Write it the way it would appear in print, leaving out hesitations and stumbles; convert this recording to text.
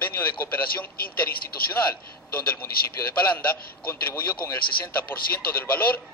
De cooperación interinstitucional, donde el municipio de Palanda contribuyó con el 60% del valor.